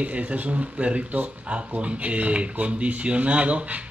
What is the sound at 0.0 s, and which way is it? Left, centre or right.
Speech, right.